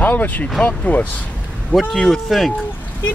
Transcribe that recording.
Almashi, talk to us. What do you think? You